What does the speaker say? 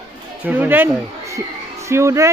Children's Day. Children.